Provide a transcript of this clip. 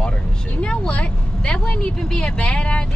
Water and shit. You know what? That wouldn't even be a bad idea.